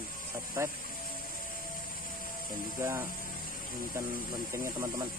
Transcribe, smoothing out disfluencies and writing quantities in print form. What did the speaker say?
Subscribe dan juga bunyikan loncengnya teman-teman.